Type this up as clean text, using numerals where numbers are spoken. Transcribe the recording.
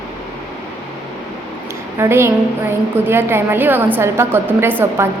ನೋಡಿ, ಹಿಂಗೆ ಹಿಂಗೆ ಕುದಿಯೋ ಟೈಮಲ್ಲಿ ಇವಾಗ ಒಂದು ಸ್ವಲ್ಪ ಕೊತ್ತಂಬರಿ ಸೊಪ್ಪು.